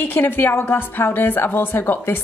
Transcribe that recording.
Speaking of the Hourglass powders, I've also got this